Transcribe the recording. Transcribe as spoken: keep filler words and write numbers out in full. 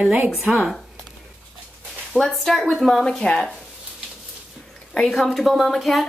Legs, huh? Let's start with Mama Cat. Are you comfortable, Mama Cat?